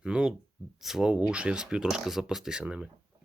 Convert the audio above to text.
Ну, слава Богу, що я вспів трошки запастися ними.